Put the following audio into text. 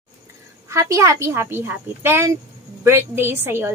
Happy, happy, happy, happy 10th birthday sa'yo.